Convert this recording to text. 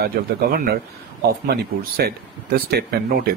Of the Governor of Manipur, said the statement noted.